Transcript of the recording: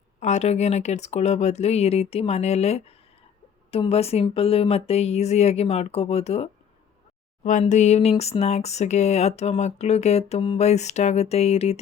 ಆರೋಗ್ಯನ ಕೆಡಿಸ್ಕೊಳ್ಳೋ ಬದಲು ಈ ರೀತಿ ಮನೆಯಲ್ಲೇ ತುಂಬ ಸಿಂಪಲ್ಲು ಮತ್ತು ಈಸಿಯಾಗಿ ಮಾಡ್ಕೋಬೋದು. ಒಂದು ಈವ್ನಿಂಗ್ ಸ್ನ್ಯಾಕ್ಸ್ಗೆ ಅಥವಾ ಮಕ್ಕಳಿಗೆ ತುಂಬ ಇಷ್ಟ ಆಗುತ್ತೆ ಈ ರೀತಿ.